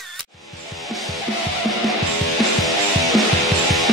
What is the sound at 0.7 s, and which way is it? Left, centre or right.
Music, centre.